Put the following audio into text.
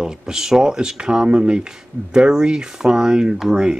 Basalt is commonly very fine grained.